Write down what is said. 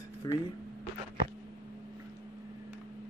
3.